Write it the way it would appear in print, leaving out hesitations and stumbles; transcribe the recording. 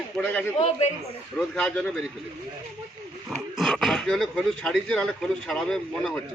পড়ে গেছে তো, রোদ খাওয়ার জন্য বেরিয়ে ফেলে। আজকে হলে খলুস ছাড়িয়েছে, নাহলে খলুস ছাড়াবে মনে হচ্ছে।